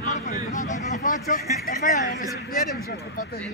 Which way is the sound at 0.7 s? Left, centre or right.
Left.